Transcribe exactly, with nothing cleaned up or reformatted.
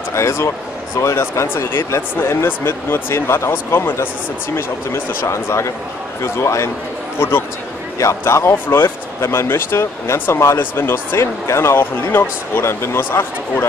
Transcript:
Also soll das ganze Gerät letzten Endes mit nur zehn Watt auskommen und das ist eine ziemlich optimistische Ansage für so ein Produkt. Ja, darauf läuft, wenn man möchte, ein ganz normales Windows zehn, gerne auch ein Linux oder ein Windows acht oder